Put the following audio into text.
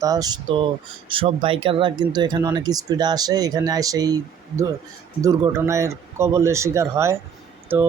তো সব বাইকাররা কিন্তু এখানে অনেক স্পিডে আসে, এখানে এসেই দুর্ঘটনার কবলের শিকার হয়। তো।